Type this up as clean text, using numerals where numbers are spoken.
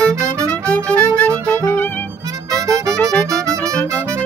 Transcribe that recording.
(no speech)